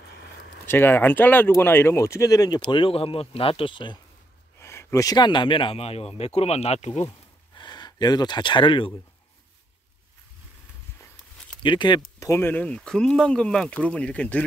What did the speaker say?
제가 안 잘라주거나 이러면 어떻게 되는지 보려고 한번 놔뒀어요. 그리고 시간 나면 아마 요 몇 그루만 놔두고 여기도 다 자르려고요. 이렇게 보면은 금방금방 두릅은 이렇게 늘.